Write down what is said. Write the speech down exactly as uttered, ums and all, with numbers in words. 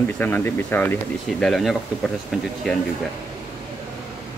Bisa nanti bisa lihat isi dalamnya waktu proses pencucian juga.